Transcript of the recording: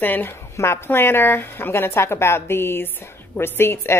In my planner, I'm going to talk about these receipts.